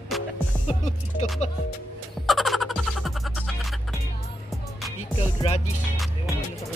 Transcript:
Pickled radish. Ewan ko ano sa.